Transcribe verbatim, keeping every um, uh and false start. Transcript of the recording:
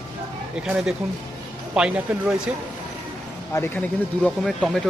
এখানে দেখুন পাইনাপেল রয়েছে, আর এখানে কিন্তু দু রকমের টমেটো।